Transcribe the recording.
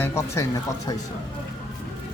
꽉 차 있네, 꽉 차 있어.